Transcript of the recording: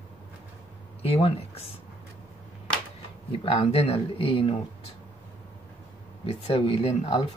A1x. يبقى عندنا ال A naught بتساوي ln alpha.